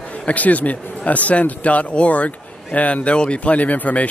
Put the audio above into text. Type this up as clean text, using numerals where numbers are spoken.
Excuse me, ascend.org, and there will be plenty of information.